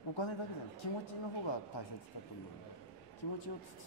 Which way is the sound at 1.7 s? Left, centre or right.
Left.